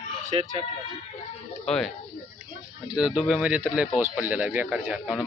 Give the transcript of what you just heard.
होय, मग तिथं दुबईमध्ये तर लय पाऊस पडलेला आहे, बेकार झालं. कारण.